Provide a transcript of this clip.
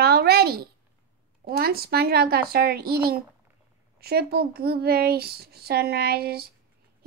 Already. Once SpongeBob got started eating triple Gooberry Sunrises,